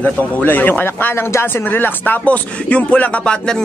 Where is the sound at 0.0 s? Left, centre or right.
Left.